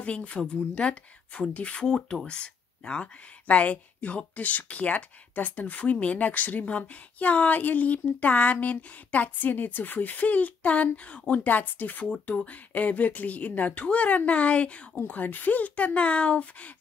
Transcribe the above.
Wenig verwundert von die Fotos. Ja, weil ich hab das schon gehört, dass dann viel Männer geschrieben haben: „Ja, ihr lieben Damen, dat's ihr nicht so viel filtern und dat's die Foto wirklich in Natura nei und kein Filter nauf,